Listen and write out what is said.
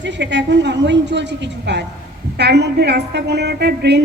সেটা এখন অনগোয়িং চলছে কিছু কাজ। তার মধ্যে রাস্তা 15টা, ড্রেন।